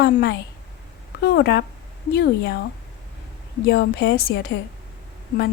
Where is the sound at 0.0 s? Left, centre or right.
Left.